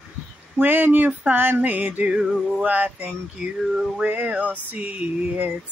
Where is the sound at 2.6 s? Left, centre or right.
Right.